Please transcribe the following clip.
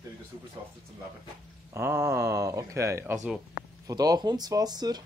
Dann wieder sauberes Wasser zum Leben. Ah, okay. Also von da kommt das Wasser.